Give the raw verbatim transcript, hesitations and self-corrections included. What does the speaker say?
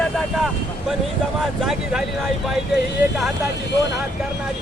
टाका, पण ही जमात जागी झाली नाही पाहिजे. ही एका हाताची दोन हात करणारी.